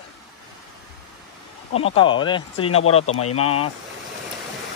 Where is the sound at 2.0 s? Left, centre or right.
Centre.